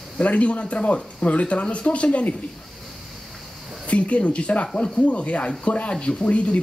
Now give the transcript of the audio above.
Ve la ridico un'altra volta, come ve l'ho detto l'anno scorso e gli anni prima. Finché non ci sarà qualcuno che ha il coraggio pulito di